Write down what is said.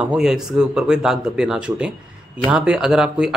हो या इसके ऊपर कोई दाग धब्बे ना छूटें। यहाँ पे अगर आप कोई